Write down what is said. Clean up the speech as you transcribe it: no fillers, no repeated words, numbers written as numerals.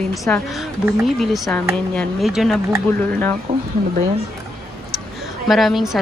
Sa bumibili sa amin yan. Medyo nabubulol na ako. Ano ba yan? Maraming salamat.